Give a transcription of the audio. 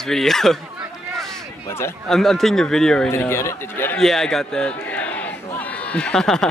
Video. What's that? I'm taking a video right now. Did you get it? Did you get it? Yeah, I got that.